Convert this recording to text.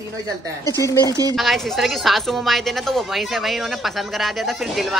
तीनों ही चलते हैं। चीज मेरी चीज। गाइस इस तरह की सासू मम्मा आए थे ना, तो वो वहीं से वहीं उन्होंने पसंद करा दिया था, फिर दिलवा।